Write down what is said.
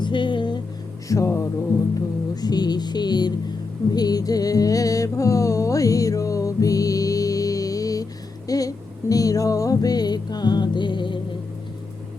শরৎ শিশির ভিজে ভৈরবী নীরবে কাঁদে।